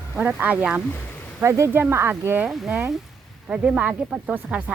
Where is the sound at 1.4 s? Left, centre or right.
Right.